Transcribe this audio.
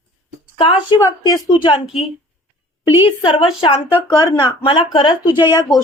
का अशी वागतेस तू जानकी? प्लीज सर्व शांत कर ना. मला खरंच तुझ्या या गोष्टी.